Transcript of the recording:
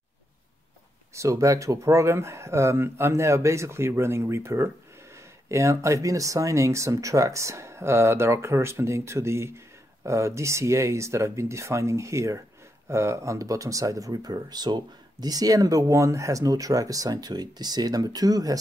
So back to a program. I'm now basically running Reaper, and I've been assigning some tracks that are corresponding to the DCAs that I've been defining here on the bottom side of Reaper. So DCA number 1 has no track assigned to it. DCA number 2 has